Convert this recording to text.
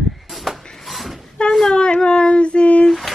The night roses.